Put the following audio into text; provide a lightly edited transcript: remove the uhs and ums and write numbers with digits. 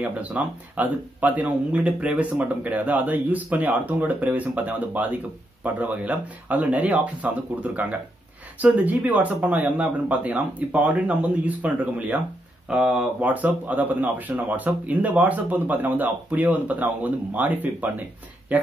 அப்படின்னு சொன்னால் அது பார்த்தீங்கன்னா உங்களுடைய பிரைவசி மட்டும் கிடையாது, அதை யூஸ் பண்ணி அடுத்தவங்களோட பிரைவசியும் பார்த்தீங்கன்னா வந்து பாதிக்கப்படுற வகையில் அதில் நிறைய ஆப்ஷன்ஸ் வந்து கொடுத்துருக்காங்க. ஸோ இந்த ஜிபி வாட்ஸ்அப் பண்ணால் என்ன அப்படின்னு பார்த்தீங்கன்னா, இப்போ ஆல்ரெடி நம்ம வந்து யூஸ் பண்ணிட்டு இருக்கோம் இல்லையா வாட்ஸ்அப், அதான் பார்த்தீங்கன்னா ஆப்ஷன் வாட்ஸ்அப். இந்த வாட்ஸ்அப் வந்து பார்த்தீங்கன்னா வந்து அப்படியே வந்து பார்த்தீங்கன்னா அவங்க வந்து மாடிஃபை பண்ணி